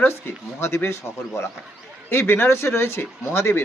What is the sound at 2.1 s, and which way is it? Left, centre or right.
Speech, left.